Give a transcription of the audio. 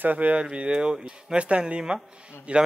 Quizás vea el video y no está en Lima y